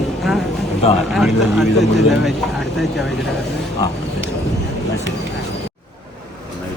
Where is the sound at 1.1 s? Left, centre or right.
Centre.